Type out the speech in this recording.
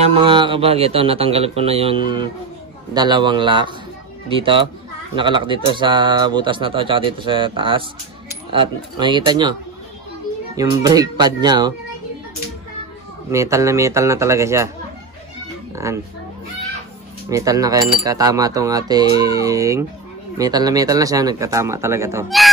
Mga kabagi, ito natanggal ko na yung dalawang lock dito. Nakalock dito sa butas na to at dito sa taas. At makikita nyo yung brake pad niya, oh. Metal na metal na talaga siya. Ayan. Metal na kaya nagkatama tong ating metal na metal na siya, nagkatama talaga to.